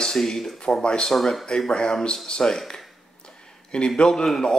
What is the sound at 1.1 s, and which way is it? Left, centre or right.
Speech, centre.